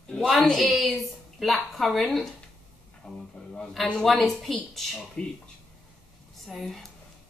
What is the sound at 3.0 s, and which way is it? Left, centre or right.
Speech, centre.